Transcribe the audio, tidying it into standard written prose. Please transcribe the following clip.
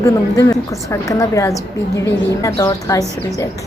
Yorgunum değil mi? Kurs hakkında birazcık bilgi vereyim. 4 ay sürecek.